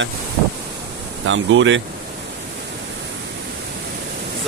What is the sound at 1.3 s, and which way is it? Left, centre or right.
Speech, right.